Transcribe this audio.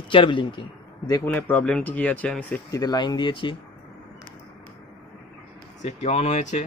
Picture blinking. দেখুন এর প্রবলেমটি কী আছে। আমি সেটটিতে লাইন দিয়েছি, সেটটি অন হয়েছে।